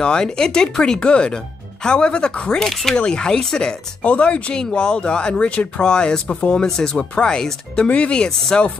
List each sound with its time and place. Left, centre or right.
0.0 s speech: centre
2.6 s speech: centre
3.1 s speech: centre
4.0 s speech: left
4.6 s speech: left